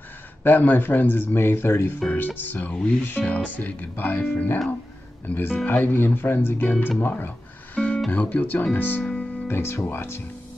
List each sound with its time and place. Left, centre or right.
0.4 s speech: left
7.0 s music: left
8.1 s speech: left
9.5 s speech: left